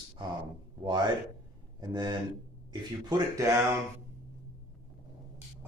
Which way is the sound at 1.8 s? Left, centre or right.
Centre.